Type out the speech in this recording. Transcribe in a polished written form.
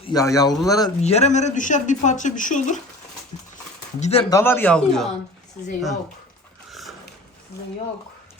Ya yavrulara yere mere düşer, bir parça bir şey olur. Gider dalar yavruya. Size yok. Size yok.